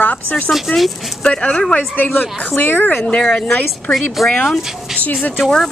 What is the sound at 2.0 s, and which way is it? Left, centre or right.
Speech, left.